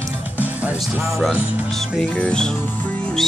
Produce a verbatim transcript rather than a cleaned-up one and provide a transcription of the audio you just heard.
There's the front speakers.